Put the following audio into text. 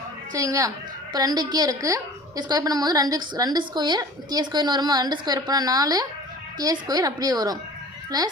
சரிங்களா? இப்போ ரெண்டு கே இருக்குது. இது ஸ்கொயர் பண்ணும்போது ரெண்டு ரெண்டு ஸ்கொயர் கே ஸ்கொயர்னு வருமா? ரெண்டு ஸ்கொயர் போனால் நாலு, கே ஸ்கொயர் அப்படியே வரும். ப்ளஸ்.